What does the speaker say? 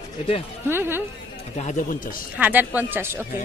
এটা? হুম হুম। এটা 1050। 1050, ওকে।